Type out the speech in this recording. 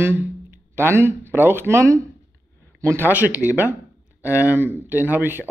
Dann braucht man Montagekleber. Den habe ich